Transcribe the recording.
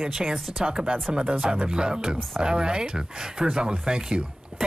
A chance to talk about some of those other problems. All right. First, I want to thank you.